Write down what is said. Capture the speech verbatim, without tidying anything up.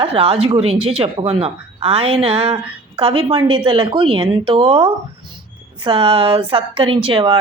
రాజు గురించి చెప్పుకుందాం. ఆయన కవి పండితులకు ఎంతో స సత్కరించేవాడు.